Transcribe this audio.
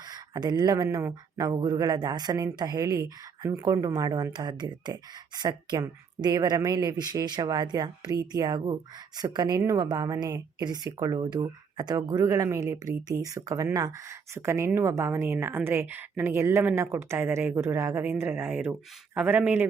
ಅದೆಲ್ಲವನ್ನು ನಾವು ಗುರುಗಳ ದಾಸನೆಂತ ಹೇಳಿ ಅಂದ್ಕೊಂಡು ಮಾಡುವಂತಹದ್ದಿರುತ್ತೆ. ಸಖ್ಯಂ, ದೇವರ ಮೇಲೆ ವಿಶೇಷವಾದ ಪ್ರೀತಿ ಹಾಗೂ ಸುಖನೆನ್ನುವ ಭಾವನೆ ಇರಿಸಿಕೊಳ್ಳುವುದು, ಅಥವಾ ಗುರುಗಳ ಮೇಲೆ ಪ್ರೀತಿ, ಸುಖನೆನ್ನುವ ಭಾವನೆಯನ್ನು, ಅಂದರೆ ನನಗೆಲ್ಲವನ್ನ ಕೊಡ್ತಾ ಇದ್ದಾರೆ ಗುರು ರಾಘವೇಂದ್ರ ರಾಯರು, ಅವರ ಮೇಲೆ.